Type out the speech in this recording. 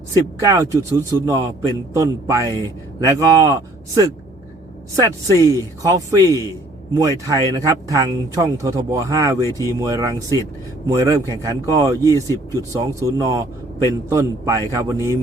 19.00 น เป็นต้นไป และก็ศึก ZC Coffee มวยไทยนะครับ ทางช่องททบ 5 เวทีมวยรังสิตมวยเริ่มแข่งขันก็ 20.20 น เป็นต้นไปครับวันนี้